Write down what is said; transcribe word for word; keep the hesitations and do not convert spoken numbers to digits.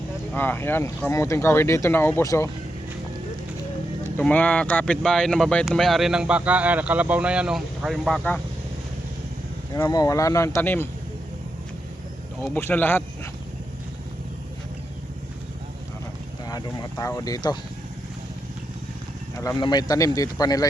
Ah, yan, kamuting kahoy dito na ubos oh. Itong mga kapitbahay na mabait na may-ari ng baka, eh, kalabaw na yan oh, saka yung baka. Tingnan mo, wala na ang tanim. Ubos na lahat. Ah, mga tao dito. Alam na may tanim, dito pa nila.